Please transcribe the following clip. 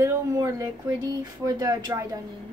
A little more liquidy for the dried onions.